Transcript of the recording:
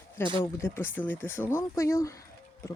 Треба буде простелити соломкою.